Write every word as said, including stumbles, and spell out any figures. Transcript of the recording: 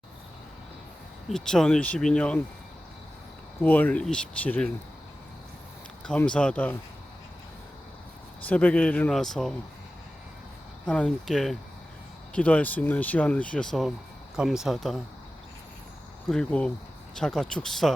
이천이십이 년 구월 이십칠 일 감사하다. 새벽에 일어나서 하나님께 기도할 수 있는 시간을 주셔서 감사하다. 그리고 자가 축사.